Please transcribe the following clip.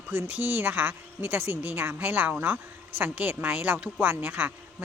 พื้นที่นะคะ มีแต่สิ่งดีงามให้เราเนาะสังเกตไหมเราทุกวันเนี่ยค่ะ